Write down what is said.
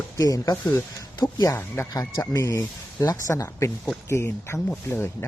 เกณฑ์ก็คือทุกอย่างนะคะจะมีลักษณะเป็นกฎเกณฑ์ทั้งหมดเลยนะ